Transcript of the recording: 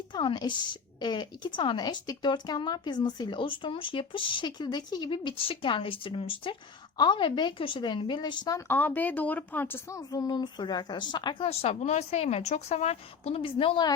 İki tane eş dikdörtgenler prizması ile oluşturulmuş yapı şekildeki gibi bitişik yerleştirilmiştir. A ve B köşelerini birleştiren AB doğru parçasının uzunluğunu soruyor arkadaşlar. Arkadaşlar, bunu ÖSYM çok sever. Bunu biz ne olarak